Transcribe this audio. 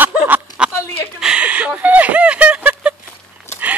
Han leker med leksaker.